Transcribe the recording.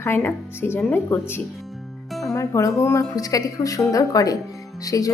খায় না, সেই জন্যই করছি। আমার বড় বৌমা ফুচকাটি খুব সুন্দর করে, সেই জন্য।